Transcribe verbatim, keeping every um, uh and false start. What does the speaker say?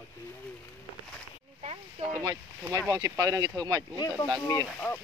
ធ្វើម៉េចធ្វើម៉េចបងជីពៅនឹងគេធ្វើម៉េចអូទៅដើមមាស។